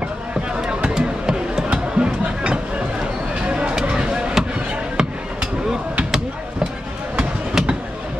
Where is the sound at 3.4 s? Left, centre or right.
Right.